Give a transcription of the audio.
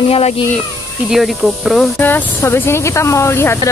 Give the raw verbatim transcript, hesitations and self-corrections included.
Ini lagi video di GoPro. Terus habis ini kita mau lihat ada.